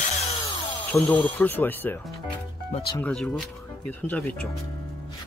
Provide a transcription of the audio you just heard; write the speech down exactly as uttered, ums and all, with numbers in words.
전동으로 풀 수가 있어요. 마찬가지로 이 손잡이 쪽.